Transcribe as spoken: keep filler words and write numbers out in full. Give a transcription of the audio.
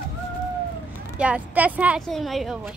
Yes, that's not actually my real voice.